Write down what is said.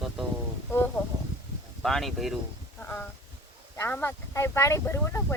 તો ઓહો હો. પાણી ભર્યું. હા, આમાં કાંઈ પાણી ભરવું ન પડે.